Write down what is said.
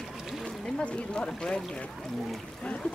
They must eat a lot of bread here.